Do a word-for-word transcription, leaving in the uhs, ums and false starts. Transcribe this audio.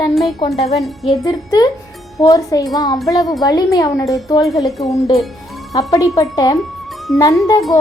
தன்மை கொண்டவன், எதிர்த்து போர் செய்வான். அவ்வளவு வலிமை அவனுடைய தோள்களுக்கு உண்டு. அப்படிப்பட்ட நந்த.